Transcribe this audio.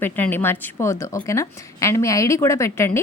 పెట్టండి, మర్చిపోవద్దు, ఓకేనా? And me ID కూడా పెట్టండి.